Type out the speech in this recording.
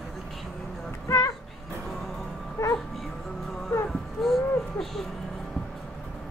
You're the king of these people. You're the Lord of this nation.